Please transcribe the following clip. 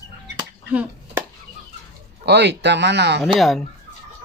Oy, tama na. Ano yan?